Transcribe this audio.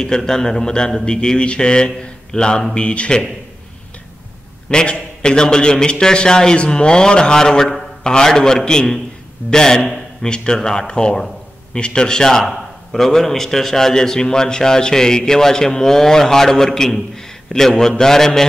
કરતા નર્મદા નદી કેવી છે? લાંબી છે. નેક્સ્ટ એક્ઝામ્પલ જોઈએ. Mr. Shah is more hard working than Mr. Rathod. Mister Shah, બરોબર? મિસ્ટર શાહ જે શ્રીમાન શાહ છે એ કેવા છે? મોર હાર્ડ વર્કિંગ એટલે વધારે.